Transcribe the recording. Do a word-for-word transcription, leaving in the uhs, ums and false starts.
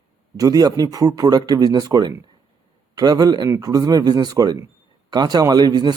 যদি আপনি ফুড প্রোডাক্টের বিজনেস করেন, ট্রাভেল অ্যান্ড ট্যুরিজমের বিজনেস করেন, কাঁচা মালের বিজনেস।